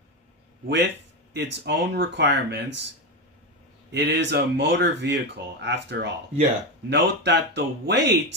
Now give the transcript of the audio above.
with its own requirements. It is a motor vehicle, after all. Yeah. Note that the weight